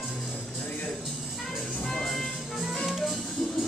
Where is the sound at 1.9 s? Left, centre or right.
Centre.